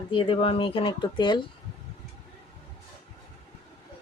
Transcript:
দিয়ে দেবো আমি এখানে একটু তেল।